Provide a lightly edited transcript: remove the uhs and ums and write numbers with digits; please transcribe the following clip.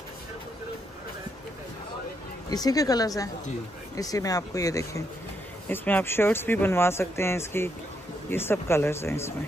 इसी के कलर्स हैं जी। इसी में आपको ये देखें, इसमें आप शर्ट्स भी बनवा सकते हैं इसकी। ये सब कलर्स हैं इसमें।